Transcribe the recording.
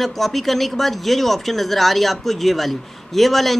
Copy करने के बाद ये जो ऑप्शन नज़र आ रही है आपको, ये वाला।